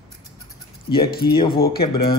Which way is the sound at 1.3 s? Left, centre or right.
Centre.